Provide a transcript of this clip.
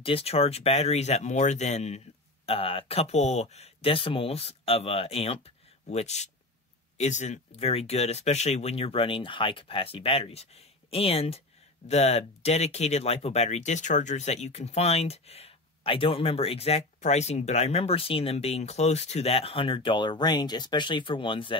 Discharge batteries at more than a couple decimals of an amp, which isn't very good, especially when you're running high capacity batteries. And the dedicated LiPo battery dischargers that you can find, I don't remember exact pricing, but I remember seeing them being close to that $100 range, especially for ones that